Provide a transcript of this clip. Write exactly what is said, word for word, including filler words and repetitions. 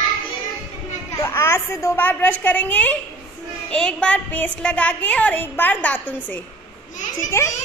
तो आज से दो बार ब्रश करेंगे, एक बार पेस्ट लगा के और एक बार दातुन से, ठीक है।